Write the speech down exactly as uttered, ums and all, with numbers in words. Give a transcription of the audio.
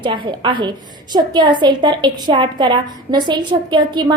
आहे. शक्य असेल तर एकशे आठ करा, नसेल शक्य किमान.